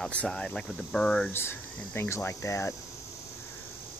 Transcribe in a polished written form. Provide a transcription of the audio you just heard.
Outside, like with the birds and things like that.